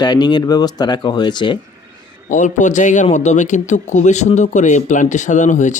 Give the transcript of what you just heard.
Dining এর ব্যবস্থা রাখা হয়েছে। অল্প জায়গার মাধ্যমে কিন্তু খুবই সুন্দর করে এই প্ল্যানটি সাজানো হয়েছে।